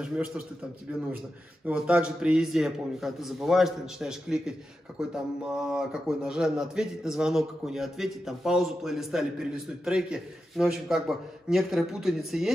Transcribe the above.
Нажмешь то, что там тебе нужно. Вот также при езде, я помню, когда ты забываешь, ты начинаешь кликать, какой там, какой нажать на ответить на звонок, какой не ответить, там паузу плейлиста или перелистнуть треки. Ну, в общем, как бы некоторые путаницы есть.